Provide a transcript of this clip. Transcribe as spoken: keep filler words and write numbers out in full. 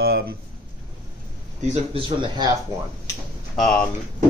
Um, these are this is from the half one. Um,